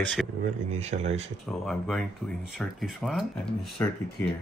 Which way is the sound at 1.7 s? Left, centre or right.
Centre.